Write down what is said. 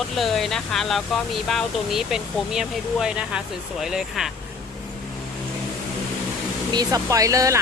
ถเลยนะคะ แล้วก็มีเบ้าตรงนี้เป็นโครเมียมให้ด้วยนะคะ สวยๆเลยค่ะ มีสปอยเลอร์หลัง